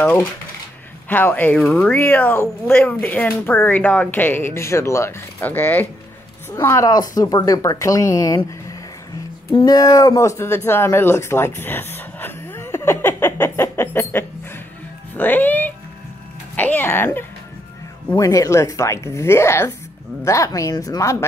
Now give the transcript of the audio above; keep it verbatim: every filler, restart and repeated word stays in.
How a real lived-in prairie dog cage should look, okay? It's not all super duper clean. No, most of the time it looks like this. See? And when it looks like this, that means my